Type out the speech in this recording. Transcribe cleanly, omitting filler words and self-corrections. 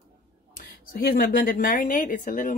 So here's my blended marinade. It's a little